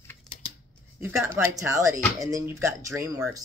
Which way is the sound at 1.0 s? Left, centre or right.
Centre.